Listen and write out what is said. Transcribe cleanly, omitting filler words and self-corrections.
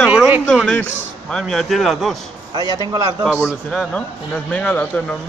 Groudon X. Madre mía, tiene las dos. Ahora ya tengo las dos. Para evolucionar, ¿no? Una es mega, la otra es normal.